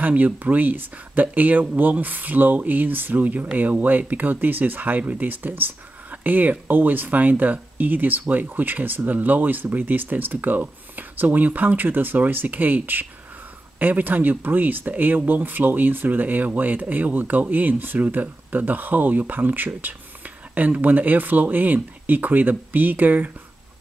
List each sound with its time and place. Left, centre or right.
0.0 s speech: right